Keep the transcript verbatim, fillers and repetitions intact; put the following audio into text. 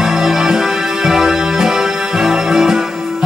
(no speech)